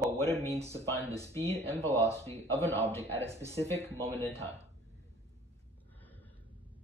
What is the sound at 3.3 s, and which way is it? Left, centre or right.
Speech, centre.